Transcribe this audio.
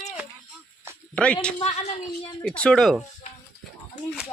Right, ఇటు చూడు.